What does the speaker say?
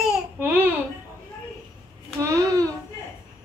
হুম হুম।